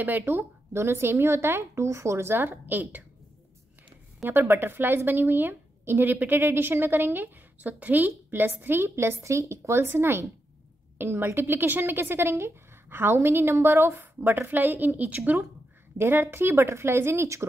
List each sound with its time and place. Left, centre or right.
0.0 s a woman's voice: right
0.7 s a woman's voice: right
4.2 s a woman's voice: right
16.0 s a woman's voice: right